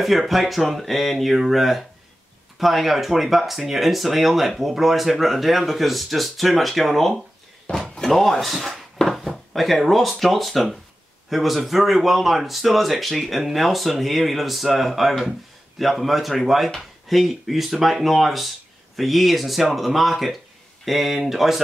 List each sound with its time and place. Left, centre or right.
0.0 s speech: centre
7.8 s door: centre
8.1 s speech: centre